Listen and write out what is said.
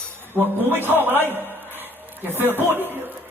ว่ากูไม่ชอบอะไร อย่าเสือกพูด